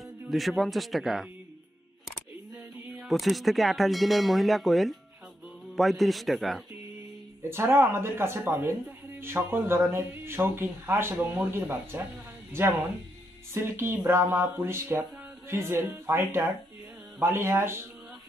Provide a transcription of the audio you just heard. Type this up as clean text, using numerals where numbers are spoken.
250 টাকা। 25 থেকে 28 দিনের মহিলা কোয়েল 35 টাকা। এছাড়াও আমাদের কাছে পাবেন সকল ধরনের শৌখিন হাঁস এবং মুরগির বাচ্চা, যেমন silkie, Brahma, police cap, frizzle, fighter, বালিহাঁস।